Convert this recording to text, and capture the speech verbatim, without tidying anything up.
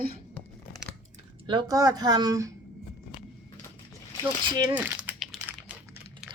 แล้วก็ทำ ลูกชิ้น